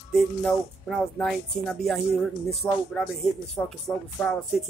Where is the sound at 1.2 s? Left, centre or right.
Centre.